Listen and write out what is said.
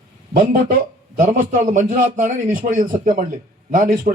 ಬಂದ್ಬಿಟ್ಟು ಧರ್ಮಸ್ಥಳದ ಮಂಜುನಾಥ್ ನಾಣೆ ನೀನು ಇಸ್ಕೊಂಡಿದ್ದೀನಿ ಸತ್ಯ ಮಾಡ್ಲಿ, ನಾನು ಇಸ್ಕೊಂಡು.